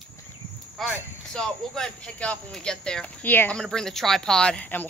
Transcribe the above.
Alright, so we'll go ahead and pick up when we get there. Yeah. I'm gonna bring the tripod and we'll